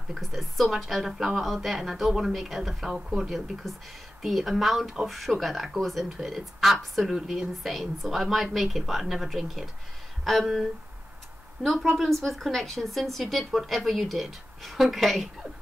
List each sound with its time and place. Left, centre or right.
0.1 s speech: centre